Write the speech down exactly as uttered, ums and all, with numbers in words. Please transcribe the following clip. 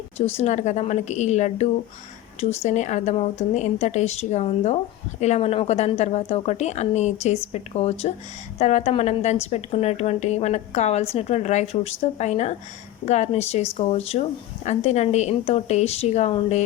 చూస్తున్నారు కదా, మనకి ఈ లడ్డు చూస్తేనే అర్థమవుతుంది ఎంత టేస్టీగా ఉందో. ఇలా మనం ఒకదాని తర్వాత ఒకటి అన్నీ చేసి పెట్టుకోవచ్చు. తర్వాత మనం దంచి పెట్టుకున్నటువంటి మనకు కావాల్సినటువంటి డ్రై ఫ్రూట్స్తో పైన గార్నిష్ చేసుకోవచ్చు. అంతేనండి, ఎంతో టేస్టీగా ఉండే.